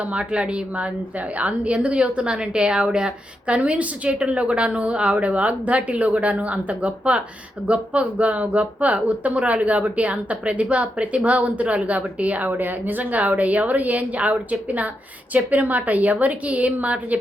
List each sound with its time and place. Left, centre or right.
0.1 s a woman's voice: right